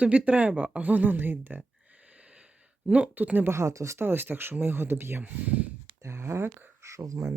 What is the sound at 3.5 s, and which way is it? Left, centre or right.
Speech, right.